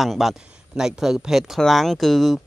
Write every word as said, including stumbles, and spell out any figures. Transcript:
បាទផ្នែកផ្លូវភេទខ្លាំងគឺ។